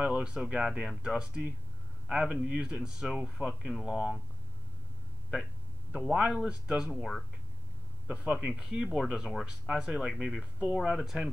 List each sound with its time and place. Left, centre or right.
0.0 s a man's voice: centre
5.9 s speech: centre
6.9 s speech: centre
8.1 s speech: right
8.8 s speech: centre